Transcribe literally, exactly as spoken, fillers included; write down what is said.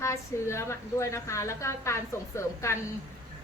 ฆ่าเชื้อด้วยนะคะ แล้วก็การส่งเสริมการ